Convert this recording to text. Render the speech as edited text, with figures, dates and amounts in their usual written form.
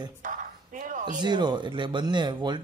Zero. એટલે બંને voltage.